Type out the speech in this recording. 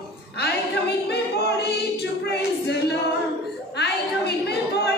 I commit my body to praise the Lord. I commit my body.